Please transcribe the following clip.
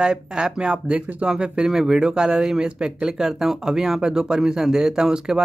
Live app में आप देख सकते हो यहाँ पे फ्री में वीडियो कॉल आ रही है, मैं इस पर क्लिक करता हूँ। अभी यहाँ पे दो परमिशन दे देता हूँ। उसके बाद।